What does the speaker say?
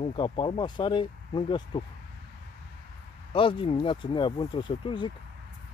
Arunca palma, sare lângă stuf. Azi dimineață, neavând trăsături, zic,